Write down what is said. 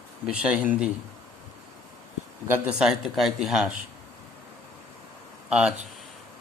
विषय हिंदी, गद्य साहित्य का इतिहास। आज।